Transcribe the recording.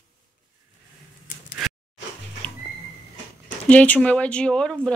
Gente, o meu é de ouro branco.